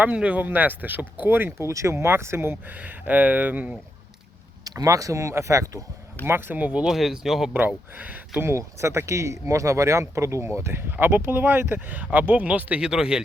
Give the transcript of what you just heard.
Правильно його внести, щоб корінь отримав максимум ефекту, максимум вологи з нього брав. Тому це такий можна варіант продумувати. Або поливаєте, або вносите гідрогель.